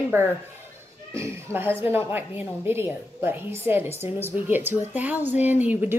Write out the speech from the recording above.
Remember, my husband don't like being on video, but he said as soon as we get to 1,000, he would do.